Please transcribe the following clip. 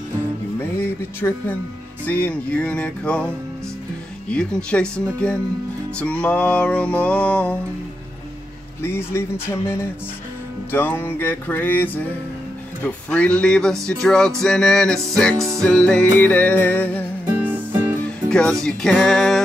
You may be tripping, seeing unicorns. You can chase them again tomorrow morn. Please leave in 10 minutes, don't get crazy. Feel free to leave us your drugs and any sexy ladies, 'cause you can.